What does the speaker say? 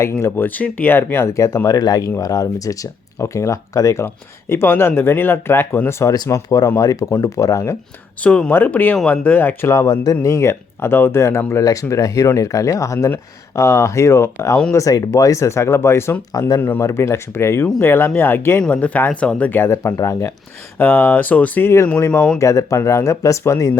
லேகிங்கில் போச்சு. டிஆர்பியும் அதுக்கேற்ற மாதிரி லேகிங் வர ஆரம்பிச்சிச்சு. ஓகேங்களா? கதைக்கலாம். இப்போ வந்து அந்த வெண்ணிலா ட்ராக் வந்து சுவாரஸ்யமாக போகிற மாதிரி இப்போ கொண்டு போகிறாங்க. ஸோ மறுபடியும் வந்து ஆக்சுவலாக வந்து நீங்கள் அதாவது நம்மள லக்ஷ்மி ஹீரோன்னு இருக்கா இல்லையா, அந்த ஹீரோ அவங்க சைடு பாய்ஸ் சகல பாய்ஸும் அந்த மறுபடியும் லக்ஷ்மி பிரியா இவங்க எல்லாமே அகெயின் வந்து ஃபேன்ஸை வந்து கேதர் பண்ணுறாங்க. ஸோ சீரியல் மூலியமாகவும் கேதர் பண்ணுறாங்க. ப்ளஸ் வந்து இந்த